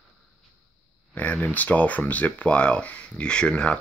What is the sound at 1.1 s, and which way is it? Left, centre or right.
Speech, left.